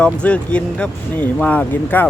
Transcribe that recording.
อมซื้อกินครับนี่มากินข้าว